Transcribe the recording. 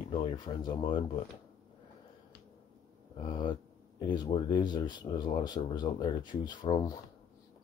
All your friends on mine, but it is what it is. There's a lot of servers out there to choose from.